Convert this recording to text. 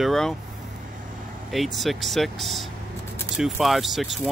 866-2561.